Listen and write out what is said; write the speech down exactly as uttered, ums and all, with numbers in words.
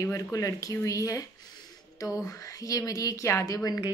देवर को लड़की हुई है, तो ये मेरी एक यादें बन गई।